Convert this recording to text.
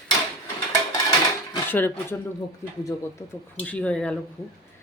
ঈশ্বরে প্রচণ্ড ভক্তি পুজো করতো, তো খুশি হয়ে গেল খুব।